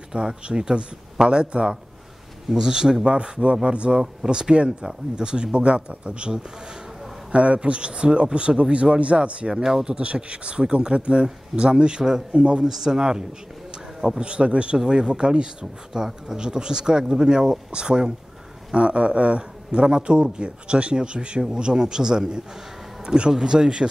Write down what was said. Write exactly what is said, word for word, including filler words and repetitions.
Tak? Czyli ta paleta muzycznych barw była bardzo rozpięta i dosyć bogata. Także plus, oprócz tego wizualizacja, miało to też jakiś swój konkretny w zamyśle umowny scenariusz. Oprócz tego jeszcze dwoje wokalistów, tak? Także to wszystko jak gdyby miało swoją a, a, a, dramaturgię, wcześniej oczywiście ułożoną przeze mnie. Już odwróceniu się.